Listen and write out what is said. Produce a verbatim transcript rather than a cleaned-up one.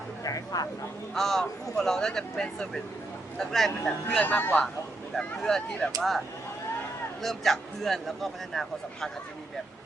อยากให้ฝากครับ อ่าคู่ของเราน่าจะเป็น service แรกๆเป็นแบบเพื่อนมากกว่าครับผมเป็นแบบเพื่อนที่แบบว่า เริ่มจากเพื่อนแล้วก็พัฒนาความสัมพันธ์อาจจะมีแบบ